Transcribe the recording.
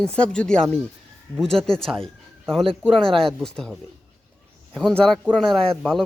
ইনসাফ যদি আমি বুঝাতে চাই তাহলে কোরআনের আয়াত বুঝতে হবে। এখন যারা কোরআনের আয়াত ভালো